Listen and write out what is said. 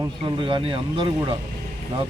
కౌన్సిలర్లు కానీ అందరూ కూడా నా.